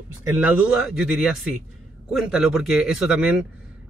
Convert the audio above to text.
En la duda, yo diría sí. Cuéntalo, porque eso también.